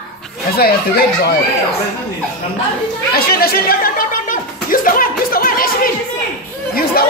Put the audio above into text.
That's why you have to wait for it. Ashwin, Ashwin, no, no, no, no, no. Use the one, Ashwin. Use the